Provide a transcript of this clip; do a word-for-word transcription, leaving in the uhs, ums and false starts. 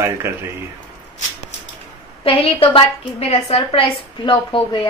कर रही है। पहली तो बात कि मेरा सरप्राइज फ्लॉप हो गया।